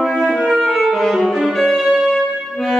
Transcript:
(no speech)